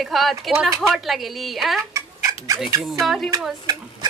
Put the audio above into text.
देखत कितना हॉट लागेली आ। देखी। सॉरी मौसी।